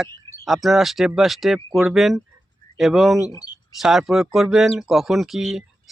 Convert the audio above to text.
আপনারা step by step করবেন এবং সার প্রয়োগ করবেন, কখন কি।